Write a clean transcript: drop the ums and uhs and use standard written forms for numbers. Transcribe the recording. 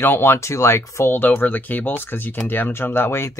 You don't want to like fold over the cables because you can damage them that way.